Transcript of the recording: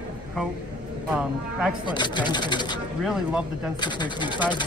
Coat. Excellent density. Really love the density from the sides.